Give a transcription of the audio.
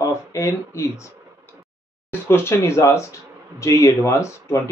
Of n is. This question is asked JEE Advanced.